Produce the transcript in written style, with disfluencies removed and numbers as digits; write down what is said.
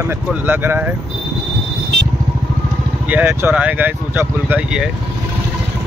मेरे को लग रहा है। यह है चौराहे गाइस ऊंचा पुल का ये।